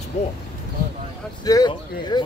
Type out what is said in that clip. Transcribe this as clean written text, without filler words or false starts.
More. Yeah.